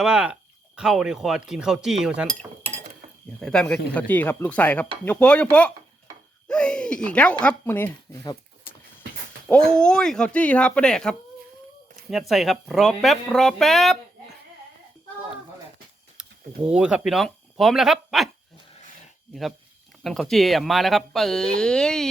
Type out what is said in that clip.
ว่าเข้าในคอกินข้าวจี้ของฉัน ไททันก็กินข้าวจี้ครับลูกใส่ครับยกโป๊ะยกโป๊ะ เฮ้ยอีกแล้วครับมื้อนี้นี่ครับ โอ้ยข้าวจี้ทาปลาแดกครับ ยัดใส่ครับ รอแป๊บรอแป๊บ โอ้โหครับพี่น้อง พร้อมแล้วครับไป นี่ครับนั่นข้าวจี้แอมมาแล้วครับเอ้ย